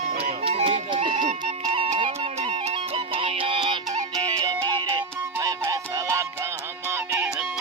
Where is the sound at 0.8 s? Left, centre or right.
Right.